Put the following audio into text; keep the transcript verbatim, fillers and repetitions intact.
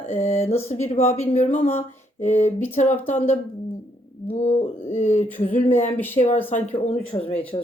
Nasıl bir bağ bilmiyorum ama bir taraftan da bu çözülmeyen bir şey var, sanki onu çözmeye çalışıyorsunuz.